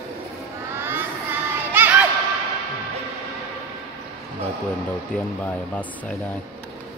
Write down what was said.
Bài quyền đầu tiên bài Bassai Dai.